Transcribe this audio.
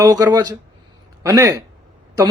કરવા છે અને.